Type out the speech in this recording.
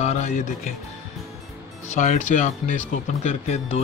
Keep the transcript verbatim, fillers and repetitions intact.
रहा है। ये देखें, साइड से आपने इसको ओपन करके दो।